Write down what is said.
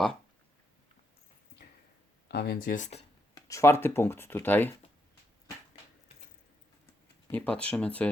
A więc jest czwarty punkt tutaj. I patrzymy, co